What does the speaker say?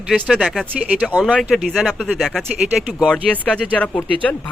ড্রেসটা দেখাচ্ছি, এটা অন্য আরেকটা ডিজাইন আপনাদের দেখাচ্ছি। এটা একটু গর্জিয়াস কাজে যারা পড়তে চান,